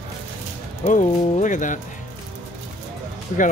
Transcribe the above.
Oh, look at that. We got